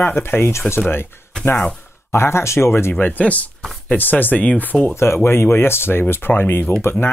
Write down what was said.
About the page for today. Now, I have actually already read this. It says that you thought that where you were yesterday was primeval, but now